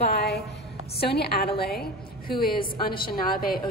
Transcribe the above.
By Sonia Atalay, who is Anishinaabe.